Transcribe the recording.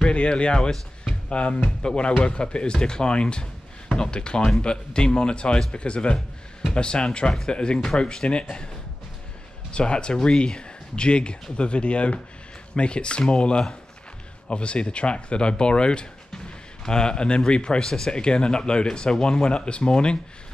Really early hours, but when I woke up it was declined, not declined, but demonetised because of a soundtrack that has encroached in it. So I had to rejig the video, make it smaller, obviously the track that I borrowed, and then reprocess it again and upload it. So one went up this morning.